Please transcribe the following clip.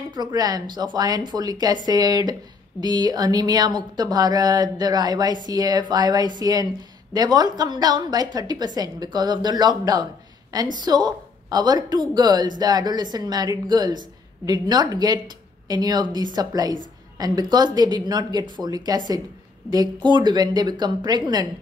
Programs of iron folic acid, the Anemia Mukta Bharat, the IYCF, IYCN, they've all come down by 30% because of the lockdown. And so our two girls, the adolescent married girls, did not get any of these supplies. And because they did not get folic acid, they could, when they become pregnant,